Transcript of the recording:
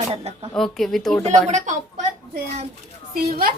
Okay, with vote. ఇందులో కూడా copper, silver.